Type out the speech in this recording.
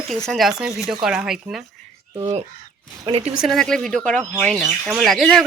Tuition যাওয়ার সময় video করা হয় কিনা, তো মানে টিউশনে থাকলে ভিডিও করা হয় না, কেমন লাগে। যাই হোক।